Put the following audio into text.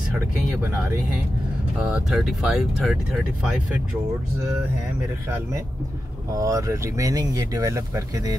सड़कें ये बना रहे हैं। 35 30 35 फीट रोड्स हैं मेरे ख़्याल में, और रिमेनिंग ये डेवलप करके दे।